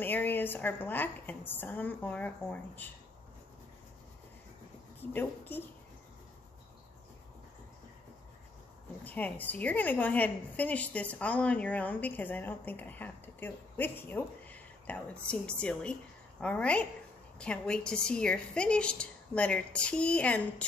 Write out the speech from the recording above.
Areas are black and some are orange. Okie dokie. Okay, so you're going to go ahead and finish this all on your own because I don't think I have to do it with you. That would seem silly. All right, can't wait to see your finished letter T and